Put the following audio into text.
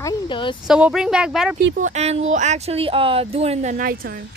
Us. So we'll bring back better people and we'll actually do it in the nighttime.